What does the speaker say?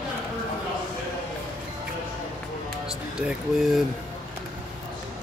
It's the deck lid.